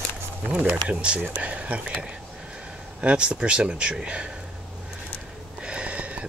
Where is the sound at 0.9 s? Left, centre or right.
Centre.